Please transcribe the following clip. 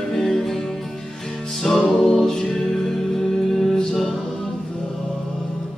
Soldiers of the